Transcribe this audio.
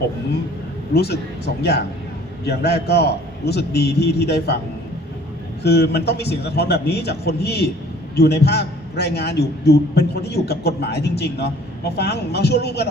ผมรู้สึกสองอย่าง อย่างแรกก็รู้สึกดีที่ได้ฟัง คือมันต้องมีเสียงสะท้อนแบบนี้จากคนที่อยู่ในภาคแรงงานอยู่เป็นคนที่อยู่กับกฎหมายจริงๆเนาะมาฟังมาช่วยร่วมกัน